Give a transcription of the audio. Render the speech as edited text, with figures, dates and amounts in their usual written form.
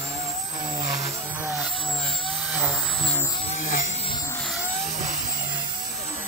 (no speech)